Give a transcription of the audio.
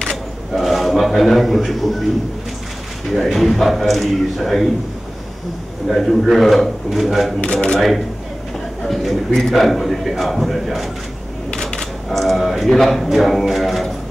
Makanan mencukupi, ya, ini 4 kali sehari dan juga kemudahan-kemudahan lain yang diberikan oleh pihak kerajaan. Inilah yang.